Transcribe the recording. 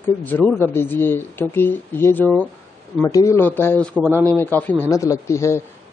ज़रूर कर दीजिए, क्योंकि ये जो मटेरियल होता है उसको बनाने में काफ़ी मेहनत लगती है।